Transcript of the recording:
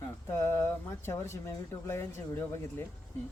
तर मागच्या वर्षी मी यूट्यूबला यांचे व्हिडिओ बघितले.